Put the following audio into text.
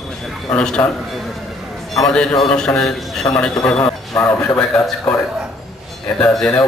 অনুষ্ঠান। আমাদের অনুষ্ঠানের সম্মানিত প্রধান মানব সেবায় কাজ করে, এটা জেনেও।